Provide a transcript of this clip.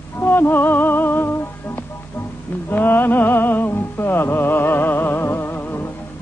Panasz, de nem felel.